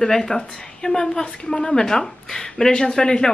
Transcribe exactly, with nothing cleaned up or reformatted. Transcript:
Vetat, ja men vad ska man använda? Men det känns väldigt lågt.